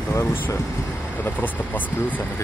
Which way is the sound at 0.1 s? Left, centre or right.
Left.